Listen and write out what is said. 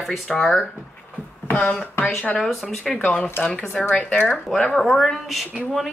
Jeffree Star eyeshadows. So I'm just gonna go in with them because they're right there. Whatever orange you want to